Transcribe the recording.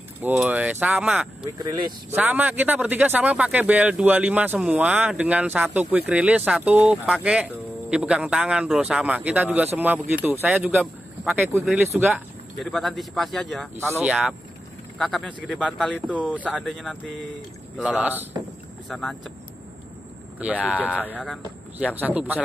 Boy, sama. Quick release, bro. Sama, kita bertiga sama pakai BL25 semua, dengan satu quick release, satu pakai dipegang tangan, bro, sama. Kita juga semua begitu. Saya juga pakai quick release juga. Jadi buat antisipasi aja. Kalau siap. Kakap yang segede bantal itu seandainya nanti bisa lolos, bisa nancep kena ya, saya kan. Yang satu bisa.